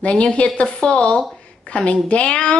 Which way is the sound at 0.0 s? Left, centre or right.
Left.